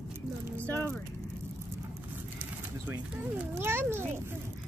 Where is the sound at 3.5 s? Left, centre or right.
Right.